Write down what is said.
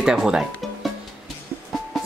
たい放題。